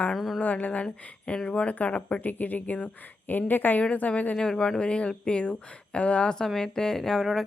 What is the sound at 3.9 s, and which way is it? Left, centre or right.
Speech, left.